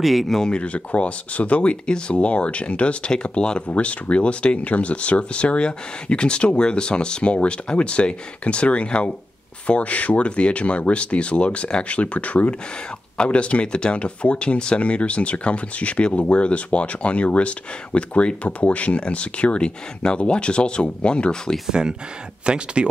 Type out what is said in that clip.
48 millimeters across, so though it is large and does take up a lot of wrist real estate in terms of surface area, you can still wear this on a small wrist. I would say, considering how far short of the edge of my wrist these lugs actually protrude, I would estimate that down to 14 centimeters in circumference, you should be able to wear this watch on your wrist with great proportion and security. Now, the watch is also wonderfully thin. Thanks to the